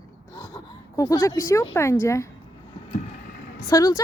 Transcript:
Korkulacak bir şey yok bence. Sarılacak.